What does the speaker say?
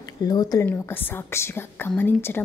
లోతులను ఒక సాక్షిగా గమనించడం.